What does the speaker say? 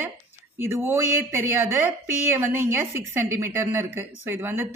இது ஓஏ தெரியாது, பிஏ வந்து இங்கே 6 சென்டிமீட்டர்னு இருக்குது. ஸோ இது வந்து